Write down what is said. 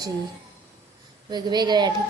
वेगवेगळ्या.